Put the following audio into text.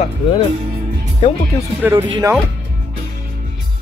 Bacana. Tem um pouquinho super original.